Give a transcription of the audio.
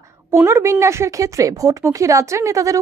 পুনর্বিন্যাসের ক্ষেত্রে ভোটমুখী রাজ্যের নেতাদের।